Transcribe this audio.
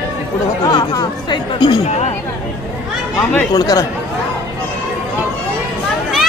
पुढं हो थोडं इथे. तोंड करा.